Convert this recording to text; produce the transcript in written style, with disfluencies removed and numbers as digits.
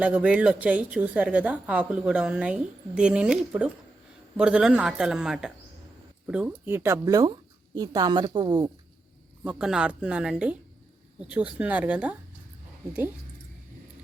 అలాగ వేళ్ళు వచ్చాయి చూసారు కదా, ఆకులు కూడా ఉన్నాయి. దీనిని ఇప్పుడు బురదలో నాటాలన్నమాట. ఇప్పుడు ఈ టబ్లో ఈ తామర పువ్వు మొక్క నాటుతున్నానండి. చూస్తున్నారు కదా, ఇది.